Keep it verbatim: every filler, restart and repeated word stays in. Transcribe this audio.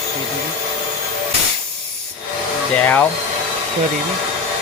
ดีดีดิ แจ๋ว เปิดอีกดิ